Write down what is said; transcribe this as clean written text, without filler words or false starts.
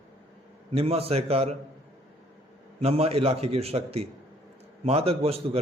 ನಿಮ್ಮ ಸಹಕಾರ ನಮ್ಮ ಇಲಾಖೆಗೆ ಶಕ್ತಿ. ಮಾದಕ ವಸ್ತುಗಳ.